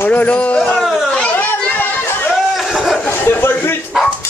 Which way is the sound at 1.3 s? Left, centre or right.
Left.